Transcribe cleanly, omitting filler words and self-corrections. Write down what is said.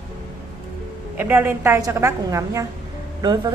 Em đeo lên tay cho các bác cùng ngắm nha. Đối với